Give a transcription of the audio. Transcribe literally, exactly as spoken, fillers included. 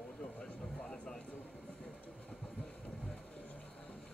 Auto, weißt du, da fallen sie halt so.